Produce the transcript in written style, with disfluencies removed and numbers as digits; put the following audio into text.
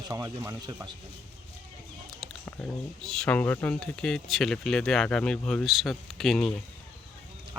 সমাজে মানুষের পাশে থাকবে। আর এই সংগঠন থেকে ছেলেপিলেদের আগামী ভবিষ্যৎকে নিয়ে।